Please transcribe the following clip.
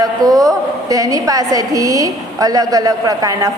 બાળકો તેની પાસેથી અલગ અલગ પ્રકારના.